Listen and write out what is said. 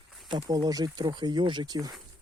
Та положить трохи йожиків.